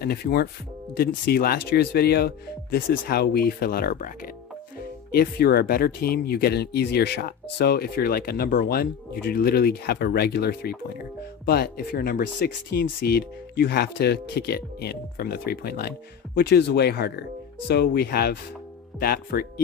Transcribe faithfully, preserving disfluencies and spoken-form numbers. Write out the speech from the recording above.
And if you weren't didn't see last year's video, this is how we fill out our bracket. If you're a better team, you get an easier shot. So if you're like a number one, you literally have a regular three-pointer. But if you're a number sixteen seed, you have to kick it in from the three-point line, which is way harder. So we have that for